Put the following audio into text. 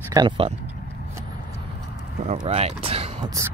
It's kind of fun. All right, let's